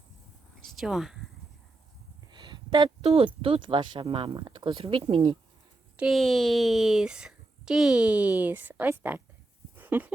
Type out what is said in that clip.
Що? Та тут ваша мама. Тако зробіть мені чіз, чіз. Ось так.